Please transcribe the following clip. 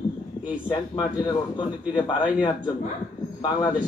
এই সেন্ট মার্টিনের অর্থনীতিরে বাড়াই নেওয়ার জন্য বাংলাদেশ।